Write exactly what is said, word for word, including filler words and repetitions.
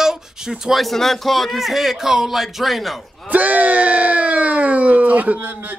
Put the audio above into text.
Shoot twice and unclog his head cold like Drano. Damn!